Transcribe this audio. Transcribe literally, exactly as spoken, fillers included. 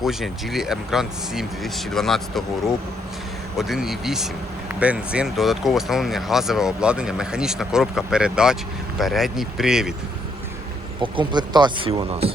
Geely Emgrand сім дві тисячі дванадцятого року, один і вісім бензин, додатково встановлення газове обладнання, механічна коробка передач, передній привід. По комплектації у нас.